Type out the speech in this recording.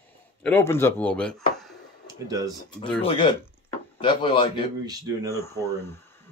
It opens up a little bit. It does. It's really good. Definitely like it. Maybe we should do another pour and.